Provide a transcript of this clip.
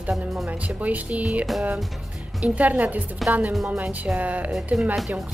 W danym momencie, bo jeśli internet jest w danym momencie tym medium,